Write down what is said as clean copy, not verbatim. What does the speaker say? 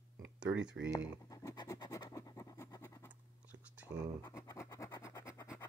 33, 16.